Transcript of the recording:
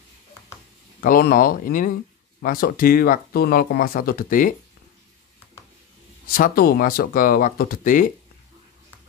Kalau 0 ini masuk di waktu 0,1 detik. 1 masuk ke waktu detik.